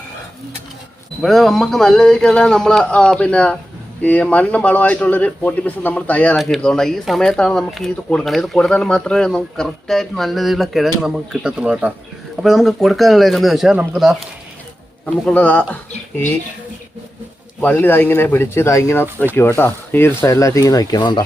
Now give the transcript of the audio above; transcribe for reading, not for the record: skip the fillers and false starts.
ഇവിടെ നമുക്ക് നല്ല രീതിക്കുള്ള നമ്മൾ പിന്നെ ഈ മണ്ണും വളമായിട്ടുള്ളൊരു പോട്ടി മിക്സ് നമ്മൾ തയ്യാറാക്കി എടുത്തോണ്ട് ഈ സമയത്താണ് നമുക്ക് ഇത് കൊടുക്കണം. ഇത് കൊടുത്താൽ മാത്രമേ നമുക്ക് കറക്റ്റായിട്ട് നല്ല രീതിയിലുള്ള കിഴങ്ങ് നമുക്ക് കിട്ടത്തുള്ളൂ കേട്ടോ. അപ്പോൾ നമുക്ക് കൊടുക്കാനുള്ളതെന്ന് വെച്ചാൽ നമുക്കുള്ളതാ ഈ വള്ളി ഇതാ ഇങ്ങനെ പിടിച്ച് ഇതാ ഇങ്ങനെ വെക്കും കേട്ടോ. ഈ ഒരു സൈഡിലായിട്ട് ഇങ്ങനെ വെക്കണം കേട്ടോ.